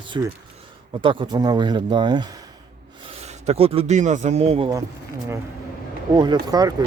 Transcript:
Працює. Отак от вона виглядає. Так от людина замовила огляд в Харкові.